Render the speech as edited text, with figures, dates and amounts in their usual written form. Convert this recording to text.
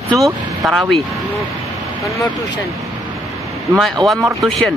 To Tarawih. No. One more tuition. One more tuition.